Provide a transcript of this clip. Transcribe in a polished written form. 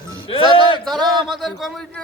যারা আমাদের কমিটি।